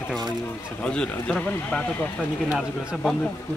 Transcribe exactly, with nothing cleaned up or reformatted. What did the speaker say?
यो क्षेत्र। हजुर हजुर। तर पनि बाटोको अवस्था निकै नाजुक रहेछ। बन्दुकपुर।